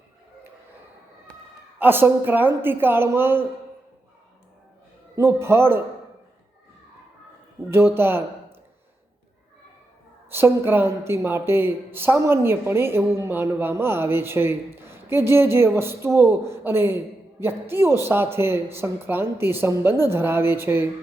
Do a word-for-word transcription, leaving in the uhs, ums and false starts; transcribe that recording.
આ સંક્રાંતિ કાળમાં નું ફળ જોતા સંક્રાંતિ માટે સામાન્યપણે એવું માનવામાં આવે છે કે જે જે વસ્તુઓ અને વ્યક્તિઓ સાથે સંક્રાંતિ સંબંધ ધરાવે છે.